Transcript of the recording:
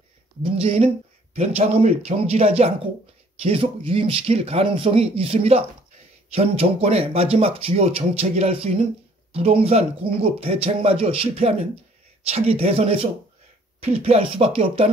문재인은 변창흠을 경질하지 않고 계속 유임시킬 가능성이 있습니다. 현 정권의 마지막 주요 정책이랄 수 있는 부동산 공급 대책마저 실패하면 차기 대선에서 필패할 수밖에 없다는.